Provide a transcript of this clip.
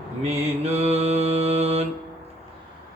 Minun.